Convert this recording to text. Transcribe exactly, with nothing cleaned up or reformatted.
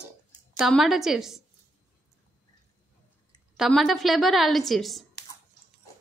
Tomato chips, tomato flavour ଆଳୁ chips.